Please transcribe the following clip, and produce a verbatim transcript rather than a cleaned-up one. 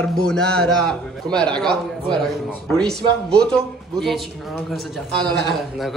Carbonara. Com'è, raga? Com'è, raga? Buonissima. Voto? Voto? dieci, non ho ancora assaggiato. Ah, no, no, no.